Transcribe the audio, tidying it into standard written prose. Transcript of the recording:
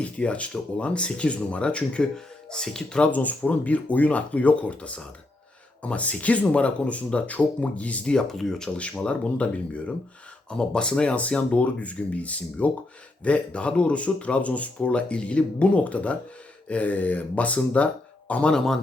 İhtiyaçlı olan 8 numara. Çünkü 8 Trabzonspor'un bir oyun aklı yok orta sahada. Ama 8 numara konusunda çok mu gizli yapılıyor çalışmalar, bunu da bilmiyorum. Ama basına yansıyan doğru düzgün bir isim yok. Ve daha doğrusu Trabzonspor'la ilgili bu noktada basında aman aman.